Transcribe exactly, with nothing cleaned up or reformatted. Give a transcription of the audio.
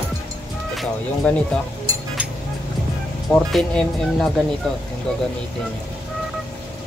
Ito, yung ganito. fourteen millimeter na ganito yung gagamitin nyo.